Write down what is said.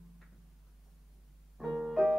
(no speech)